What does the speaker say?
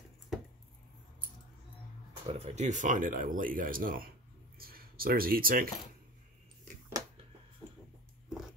But if I do find it, I will let you guys know. So there's a heatsink.